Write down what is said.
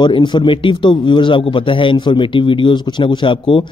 और इन्फॉर्मेटिव तो व्यूअर्स आपको पता है, इन्फॉर्मेटिव वीडियोस कुछ ना कुछ आपको।